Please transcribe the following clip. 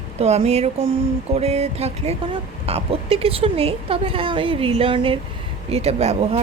তো আমি এরকম করে থাকলে কোনো আপত্তি কিছু নেই, তবে হ্যাঁ, ওই রিলার্নের এটা ব্যবহার।